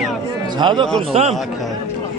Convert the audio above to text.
Савдо Рустам.